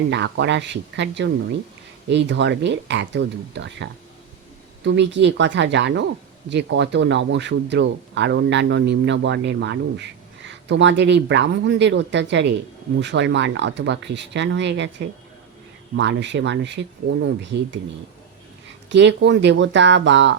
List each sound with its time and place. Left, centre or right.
0.1 s speech: right
18.9 s speech: right